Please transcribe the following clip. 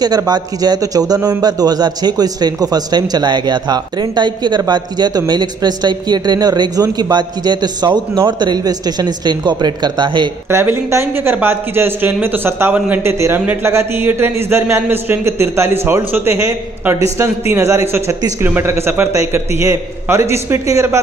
अगर बात की जाए तो 14 नवंबर 2006 को इस ट्रेन को फर्स्ट टाइम चलाया गया था। ट्रेन टाइप की अगर बात की जाए तो mail express type की ये ट्रेन है और रेक जोन की बात की जाए तो south north railway station इस ट्रेन को ऑपरेट करता है। ट्रैवलिंग टाइम की अगर बात की जाए इस ट्रेन में तो 57 घंटे 13 मिनट लगाती है ये ट्रेन। इस दरमियान में इस ट्रेन के 43 हॉल्ट्स होते हैं और डिस्टेंस 3136 किलोमीटर का सफर तय करती है। और इस स्पीड की अगर बात